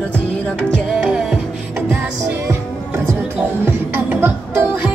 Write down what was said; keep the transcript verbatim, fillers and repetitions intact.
어지럽게 다시 가져가. 아무것도.